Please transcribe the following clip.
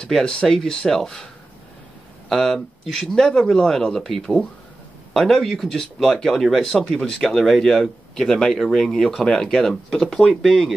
To be able to save yourself. You should never rely on other people. I know you can just like get on your radio. Some people just get on the radio, give their mate a ring, and you'll come out and get them. But the point being